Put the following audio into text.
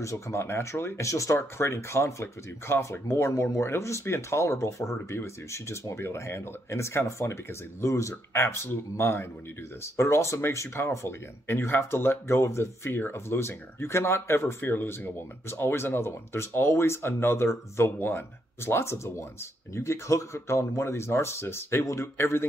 Will come out naturally, and she'll start creating conflict with you, conflict more and more and more, and it'll just be intolerable for her to be with you. She just won't be able to handle it. And it's kind of funny because they lose their absolute mind when you do this, but it also makes you powerful again, and you have to let go of the fear of losing her. You cannot ever fear losing a woman. There's always another one. There's always another the one. There's lots of the ones, and you get hooked on one of these narcissists, they will do everything.